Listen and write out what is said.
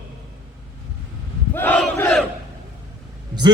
Mzee.